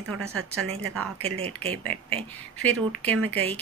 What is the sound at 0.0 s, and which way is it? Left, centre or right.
Speech, right.